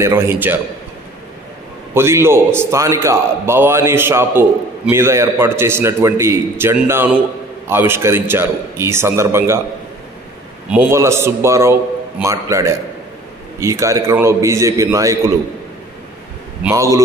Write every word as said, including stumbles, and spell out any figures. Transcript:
నిర్వహించారు. పొదిల్లో స్థానిక భవానీ షాపు మీద ఏర్పాటు చేసినటువంటి జెండాను ఆవిష్కరించారు. ఈ సందర్భంగా మువ్వల సుబ్బారావు మాట్లాడారు. ఈ కార్యక్రమంలో బీజేపీ నాయకులు మాగులు.